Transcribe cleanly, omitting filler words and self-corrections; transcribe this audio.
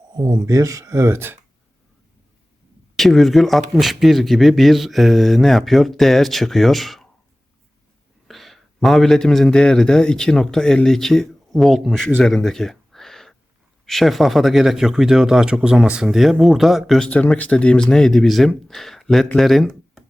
11, evet. 2,61 gibi bir ne yapıyor? Değer çıkıyor. Mavi ledimizin değeri de 2.52 voltmuş üzerindeki. Şeffafa da gerek yok, video daha çok uzamasın diye. Burada göstermek istediğimiz neydi bizim? LED'lerin.